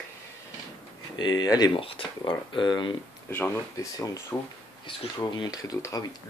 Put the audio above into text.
Et elle est morte. Voilà. J'ai un autre PC en dessous. Qu'est-ce que je peux vous montrer d'autre? Ah oui,